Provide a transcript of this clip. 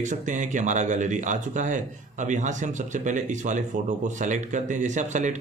देख सकते हैं कि हमारा गैलरी आ चुका है। अब यहाँ से हम सबसे पहले इस वाले फ़ोटो को सेलेक्ट करते हैं। जैसे आप सेलेक्ट